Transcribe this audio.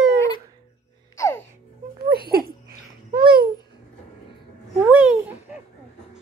Wee. Wee. Wee.